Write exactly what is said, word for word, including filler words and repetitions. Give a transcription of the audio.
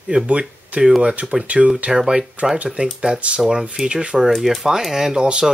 You boot to uh, two point two terabyte drives. I think that's one of the features for U E F I, and also